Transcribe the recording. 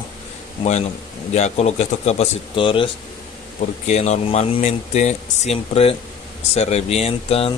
Bueno, ya coloqué estos capacitores porque normalmente siempre se revientan.